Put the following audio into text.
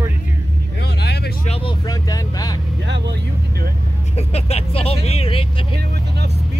You know what? I have a shovel front and back. Yeah, well, you can do it. That's all me right there. Hit it with enough speed.